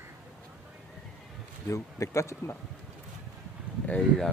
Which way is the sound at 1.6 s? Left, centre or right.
Left.